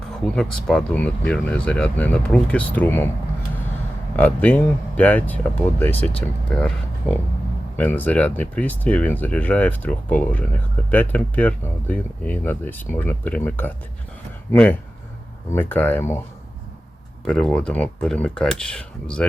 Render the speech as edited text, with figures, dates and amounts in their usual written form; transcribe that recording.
Рахунок спаду надмірної зарядної напруги струмом 1, 5 або 10 ампер. Ну, у мене зарядний пристрій, він заряджає в трьох положеннях: на 5 ампер, на 1 і на 10 можна перемикати. Ми вмикаємо, переводимо перемикач в заряд.